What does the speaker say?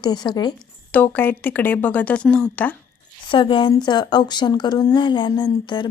ते सगळे. तो काही तिकडे बघतच नव्हता. सगळ्यांचं औक्षण करून झाल्यानंतर.